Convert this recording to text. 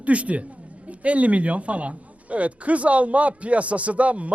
Düştü. 50 milyon falan. Evet, kız alma piyasası da.